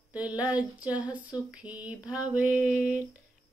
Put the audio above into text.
लज्जः सुखी भवेत्।